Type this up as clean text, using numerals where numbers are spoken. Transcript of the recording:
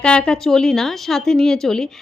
একা একা চলি না, সাথে নিয়ে চলি।